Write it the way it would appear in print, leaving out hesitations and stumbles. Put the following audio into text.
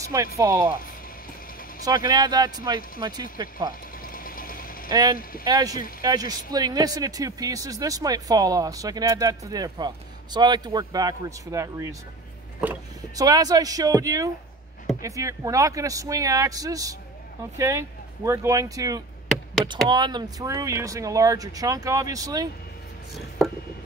Might fall off. So I can add that to my toothpick pile. And as you're splitting this into two pieces, this might fall off, so I can add that to the other pile. So I like to work backwards for that reason. So as I showed you, we're not going to swing axes, okay? We're going to baton them through using a larger chunk, obviously.